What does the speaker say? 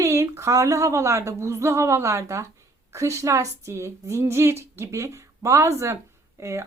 Karlı havalarda, buzlu havalarda kış lastiği, zincir gibi bazı